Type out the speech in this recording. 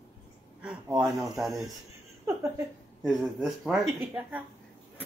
Oh, I know what that is. Is it this part? Yeah.